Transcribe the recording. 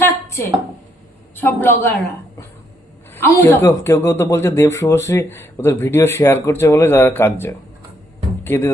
হাসাচ্ছে সব ব্লগাররা। কেউ কেউ তো বলছে দেব শুভশ্রী ওদের ভিডিও শেয়ার করছে বলে যারা কাঁদছে। কেঁদে।